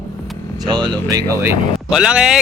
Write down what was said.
Solo breakaway. Walang.